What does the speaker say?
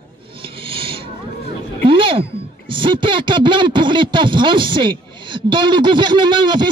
Non, c'était accablant pour l'État français, dont le gouvernement avait